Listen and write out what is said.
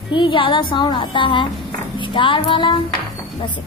ही ज़्यादा साउंड आता है स्टार वाला। बस।